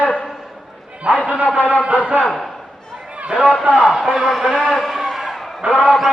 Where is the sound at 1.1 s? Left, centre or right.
Right.